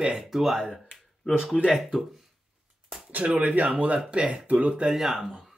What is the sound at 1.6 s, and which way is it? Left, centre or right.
Speech, centre.